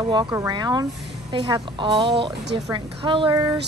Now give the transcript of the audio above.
Walk around, they have all different colors.